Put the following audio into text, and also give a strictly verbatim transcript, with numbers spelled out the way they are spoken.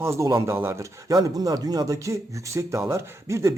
Fazla olan dağlardır. Yani bunlar dünyadaki yüksek dağlar. Bir de